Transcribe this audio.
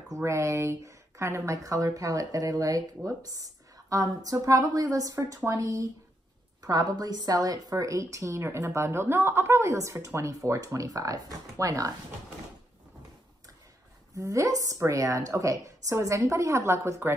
Gray, kind of my color palette that I like. Whoops. So probably list for 20, probably sell it for 18 or in a bundle. No, I'll probably list for 24, 25. Why not? This brand, okay, so has anybody had luck with